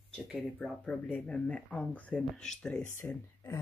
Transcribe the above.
Që keni pra probleme me ankthin, stresin.